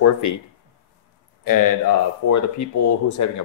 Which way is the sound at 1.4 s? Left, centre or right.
Left.